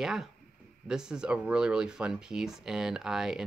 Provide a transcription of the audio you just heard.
Yeah, this is a really, really fun piece, and I